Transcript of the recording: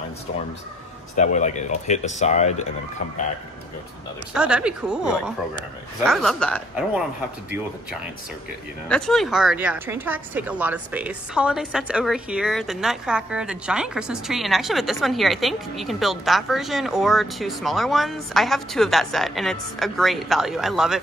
Storms. So that way, like, it'll hit a side and then come back and go to another side. Oh, that'd be cool. We, like, program it. I would love that. I don't want to have to deal with a giant circuit, you know? That's really hard, yeah. Train tracks take a lot of space. Holiday sets over here, the Nutcracker, the giant Christmas tree, and actually with this one here, I think you can build that version or two smaller ones. I have two of that set, and it's a great value. I love it.